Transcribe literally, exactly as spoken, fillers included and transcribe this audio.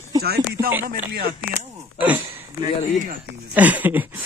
चाय पीता हूँ ना, मेरे लिए आती है ना वो, ब्लैक टी आती है।